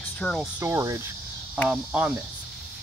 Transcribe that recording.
External storage on this.